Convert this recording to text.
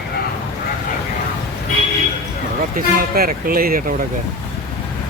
ഇവിടെ അത്യാവശ്യം നല്ല തിരക്കുള്ള ഏരിയ കേട്ടോ ഇവിടെയൊക്കെ.